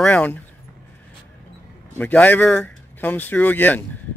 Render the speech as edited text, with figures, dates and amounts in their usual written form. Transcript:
Around. MacGyver comes through again.